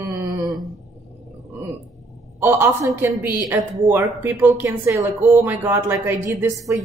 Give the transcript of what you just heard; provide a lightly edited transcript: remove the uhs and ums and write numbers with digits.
Often can be at work. People can say like, oh my God, like I did this for